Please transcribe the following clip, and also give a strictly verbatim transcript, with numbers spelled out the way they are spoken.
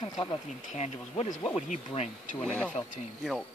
Kind of talk about the intangibles. What is what would he bring to an Well, N F L team? You know,